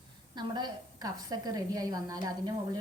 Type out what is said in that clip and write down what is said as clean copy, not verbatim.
നമ്മുടെ കപ്സൊക്കെ റെഡിയായി വന്നാൽ അതിന്റെ മുകളിൽ.